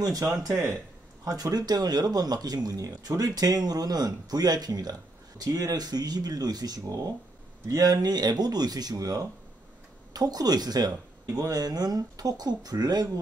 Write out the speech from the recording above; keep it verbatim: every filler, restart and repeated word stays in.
저한테 한 조립 대행을 여러 번 맡기신 분이에요. 조립 대행으로는 브이아이피입니다. 디엘엑스 이십일도 있으시고 리안리 에보도 있으시고요. 토크도 있으세요. 이번에는 토크 블랙.